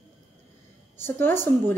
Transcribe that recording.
Setelah sembuh.